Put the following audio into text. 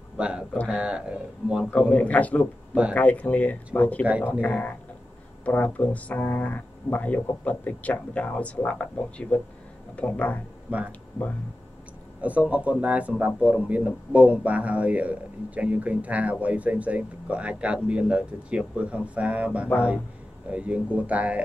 បាទ គាត់ថាមន់ ក៏មានការឆ្លោះប្រកែកគ្នា បាទ ឈ្លោះប្រកែកគ្នា ការប្រើអំពើហិង្សា បាទ យកកពិតទៅចាក់បណ្ដាលឲ្យស្លាប់បាត់បង់ជីវិតផងដែរ។ បាទ បាទ សូមអរគុណដែរសម្រាប់ព័ត៌មានដំបូង។ បាទ ហើយអញ្ចឹងយើងឃើញថាអ្វីផ្សេងផ្សេងក៏អាចកើតមានទៅជាអំពើហិង្សា។ បាទ ហើយយើងគួរតែ